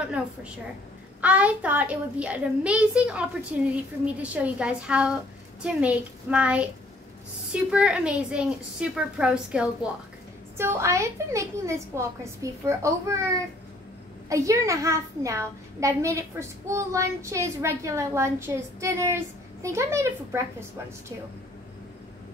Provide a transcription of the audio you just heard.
Don't know for sure. I thought it would be an amazing opportunity for me to show you guys how to make my super amazing, super pro skill guac. So I have been making this guac recipe for over a year and a half now, and I've made it for school lunches, regular lunches, dinners. I think I made it for breakfast once too.